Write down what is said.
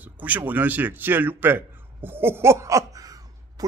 95년식 GL600.